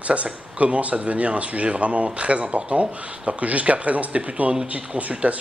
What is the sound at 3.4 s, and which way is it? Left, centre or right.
Speech, right.